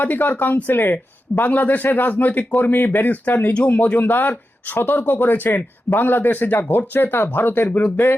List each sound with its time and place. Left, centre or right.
0.0 s speech: left